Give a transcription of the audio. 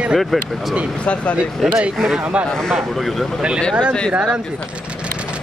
Wait wait wait. Sir sir, एक minute, थांबा थांबा. फोटो घेऊ. आरामशीर आरामशीर.